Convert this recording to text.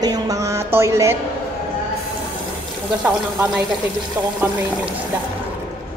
Ito yung mga toilet. Hugas ako ng kamay kasi gusto kong kamay ng isda.